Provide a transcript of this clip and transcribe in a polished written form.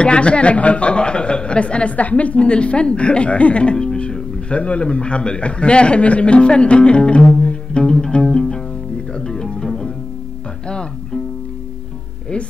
دي عشانك دي، بس أنا استحملت من الفن. مش من فن ولا من محمد يعني؟ لا، مش من الفن. دي تقضي يا أستاذ العظيم. آه.